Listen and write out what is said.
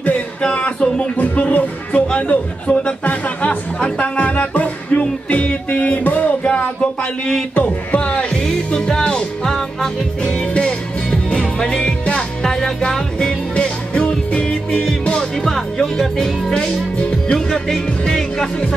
Din kaso mong gundurog. So ano, so nagtataka, ang tanga na to, yung titi mo, gago palito. Palito daw ang aking titi. Mali ka, talagang hindi. Yung titi mo, di ba? Yung gatingting, yung gatingting, kaso isa.